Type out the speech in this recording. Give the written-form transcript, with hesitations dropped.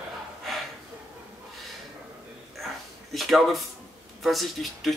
Ich glaube, was ich durch